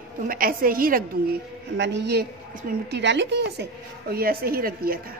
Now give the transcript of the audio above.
तो मैं ऐसे ही रख दूँगी। मैंने ये इसमें मिट्टी डाली थी ऐसे, और ये ऐसे ही रख दिया था।